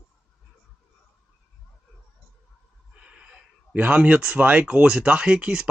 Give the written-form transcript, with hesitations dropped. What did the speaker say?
Wir haben hier zwei große Dachhekis,